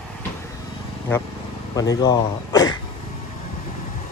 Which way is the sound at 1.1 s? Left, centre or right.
Centre.